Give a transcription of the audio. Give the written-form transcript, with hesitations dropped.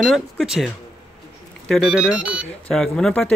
끝이에요. 따라따라. 자, 그러면은 배터리.